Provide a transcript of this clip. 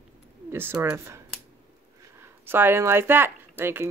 Just sort of slide in like that. Then you can